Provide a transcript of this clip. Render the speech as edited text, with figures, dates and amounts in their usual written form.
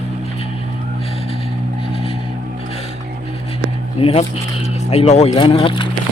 นี่นะครับ ไซโลอีกแล้วนะครับ